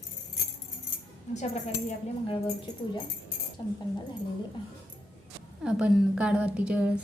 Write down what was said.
अशा प्रकारे ही आपली मंगळागौरची पूजा संपन्न झालेली आहे. आपण काडवातीच्या वेळेस.